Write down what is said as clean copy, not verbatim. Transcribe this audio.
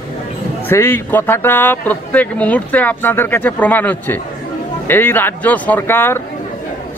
সেই কথাটা প্রত্যেক মুহূর্তে আপনাদের কাছে প্রমাণ হচ্ছে। এই রাজ্য সরকার।